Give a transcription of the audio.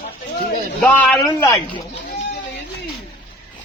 দারুণ লাগছে।